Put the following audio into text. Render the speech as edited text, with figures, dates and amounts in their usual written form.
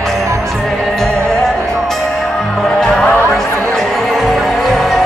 But I always did.